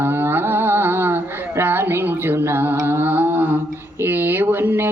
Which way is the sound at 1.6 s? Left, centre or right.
Right.